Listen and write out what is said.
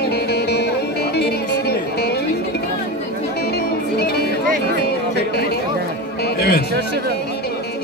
Evet.